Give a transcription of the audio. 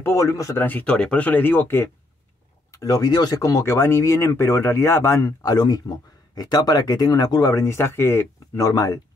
Después volvimos a transistores. Por eso les digo que los videos es como que van y vienen, pero en realidad van a lo mismo. Está para que tenga una curva de aprendizaje normal.